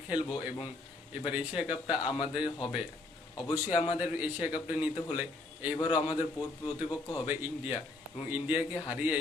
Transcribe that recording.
খেলবো এবং এবার এশিয়া কাপটা আমাদের হবে। অবশ্যই আমাদের এশিয়া কাপটা নিতে হলে এইবারও আমাদের প্রতিপক্ষ হবে ইন্ডিয়া এবং ইন্ডিয়াকে হারিয়ে।